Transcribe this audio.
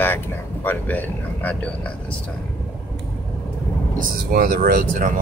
Back now quite a bit, and I'm not doing that this time. This is one of the roads that I'm